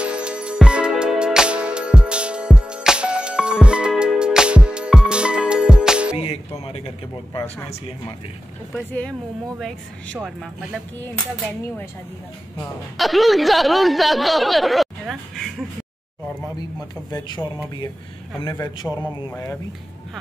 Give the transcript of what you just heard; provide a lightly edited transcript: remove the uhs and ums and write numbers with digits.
एक तो हमारे घर के बहुत पास में, इसलिए हम आ गए। ऊपर से है मोमो वैक्स शौरमा, मतलब कि ये इनका वेन्यू है शादी का। हाँ। है ना? शौरमा भी, मतलब वेज शौरमा भी है। हमने वेज शौरमा मंगवाया अभी।